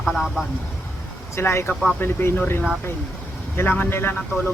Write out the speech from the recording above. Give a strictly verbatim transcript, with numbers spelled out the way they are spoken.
Kalaban. Sila ay kapwa Pilipino rin natin. Kailangan nila ng tulong.